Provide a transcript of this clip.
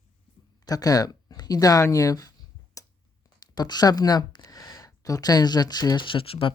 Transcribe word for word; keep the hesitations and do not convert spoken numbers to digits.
Takie idealnie potrzebne. To część rzeczy jeszcze trzeba.